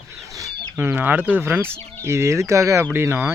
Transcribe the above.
அடுத்தது ஃப்ரெண்ட்ஸ், இது எதுக்காக அப்படின்னா,